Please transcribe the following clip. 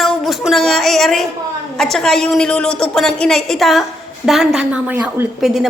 Naubos mo na nga eh, are. At saka yung niluluto pa ng inay. Ita, dahan-dahan mamaya ulit. Pwede na.